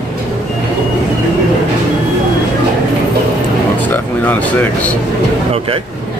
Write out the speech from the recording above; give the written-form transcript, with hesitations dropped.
Well, it's definitely not a 6. Okay.